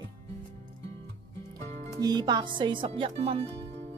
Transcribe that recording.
241蚊。